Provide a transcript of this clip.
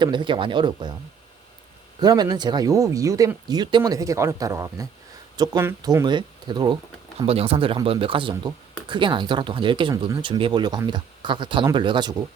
때문에 회계가 많이 어려울 거예요. 그러면은 제가 요 이유 때문에 회계가 어렵다라고 하면은 조금 도움을 되도록 한번 영상들을 한번 몇 가지 정도, 크게는 아니더라도 한 10개 정도는 준비해 보려고 합니다. 각각 단원별로 해가지고.